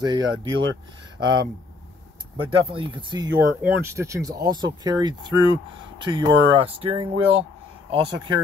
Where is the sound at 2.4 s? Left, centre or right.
Centre.